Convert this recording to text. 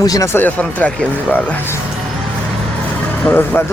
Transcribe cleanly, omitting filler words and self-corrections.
Później na sobie farm truckiem wywalę.